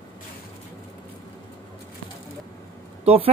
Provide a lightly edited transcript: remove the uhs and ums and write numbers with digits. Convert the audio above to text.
तो।